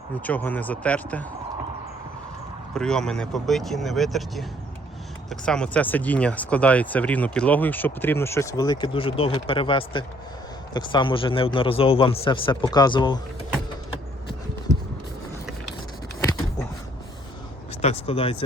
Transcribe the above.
Нічого не затерте, прийоми не побиті, не витерті. Так само це сидіння складається в рівну підлогу, якщо потрібно щось велике, дуже довге перевезти. Так само вже неодноразово вам це все показував. Ось так складається.